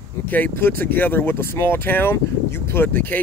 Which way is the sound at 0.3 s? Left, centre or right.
Left.